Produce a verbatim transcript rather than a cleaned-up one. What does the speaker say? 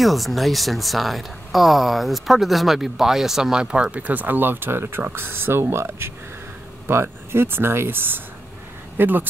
Feels nice inside. Oh, this part of this might be bias on my part because I love Toyota trucks so much. But it's nice. It looks